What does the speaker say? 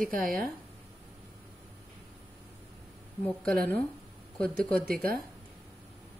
కాయ ముక్కలను కొద్ది కొద్దిగా.